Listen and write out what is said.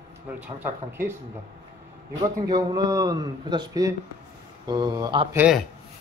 장착한 케이스입니다. 이 같은 경우는 보다시피 그 앞에